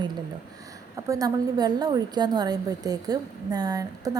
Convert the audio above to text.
ഇല്ലല്ലോ. അപ്പോൾ നമ്മളിനി വെള്ളം ഒഴിക്കുക എന്ന് പറയുമ്പോഴത്തേക്ക് ഇപ്പം.